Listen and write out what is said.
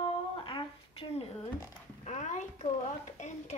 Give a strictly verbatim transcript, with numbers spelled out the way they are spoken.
All afternoon, I go up and